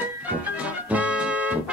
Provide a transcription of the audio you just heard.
(no speech)